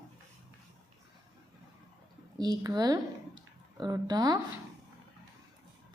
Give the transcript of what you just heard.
Equal root of.